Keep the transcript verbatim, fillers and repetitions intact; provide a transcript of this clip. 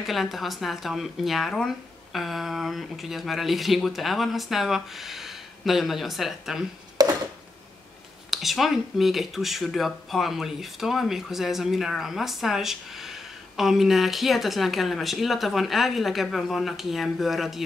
Reggelente használtam nyáron, úgyhogy ez már elég régóta el van használva. Nagyon-nagyon szerettem. És van még egy tusfürdő a Palmolive-tól, méghozzá ez a Mineral Massage, aminek hihetetlen kellemes illata van, elvileg ebben vannak ilyen bőrradírok.